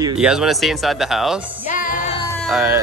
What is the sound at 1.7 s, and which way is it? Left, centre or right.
Music, left.